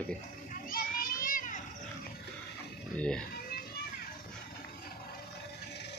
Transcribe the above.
Iya.